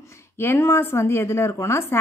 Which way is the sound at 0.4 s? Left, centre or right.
Left.